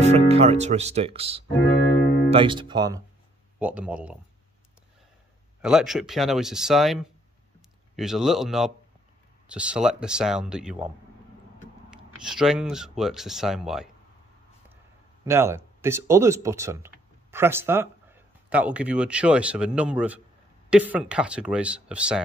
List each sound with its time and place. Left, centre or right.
0.0 s speech: right; by 4.2 s centre
5.6 s speech: centre
12.2 s speech: centre
15.2 s speech: centre